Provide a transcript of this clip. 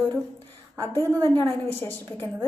ഒരു അത് എന്ന് തന്നെയാണ് അതിനെ വിശേഷിപ്പിക്കുന്നത്.